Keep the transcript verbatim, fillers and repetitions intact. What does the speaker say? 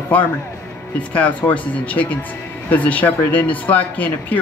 Farmer, his cows, horses, and chickens, 'cause the shepherd and his flock can't appear.